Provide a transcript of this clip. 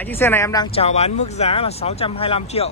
Chiếc xe này em đang chào bán mức giá là 625 triệu.